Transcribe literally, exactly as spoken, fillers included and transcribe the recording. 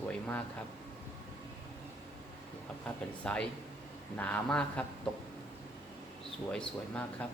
วยมากครับ ดูครับผ้าเป็นไซส์หนามากครับ ตก สวยสวยมากครับ